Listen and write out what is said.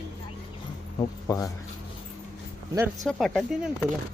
Oppa. Nurse पाटा देईल तुला.